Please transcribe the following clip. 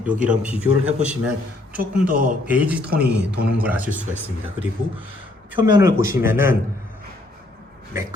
여기랑 비교를 해보시면 조금 더 베이지 톤이 도는 걸 아실 수가 있습니다. 그리고 표면을 보시면은.